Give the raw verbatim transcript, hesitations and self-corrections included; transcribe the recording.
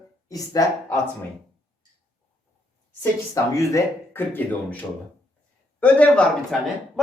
ister atmayın. sekiz tam yüzde kırk yedi olmuş oldu. Ödev var bir tane.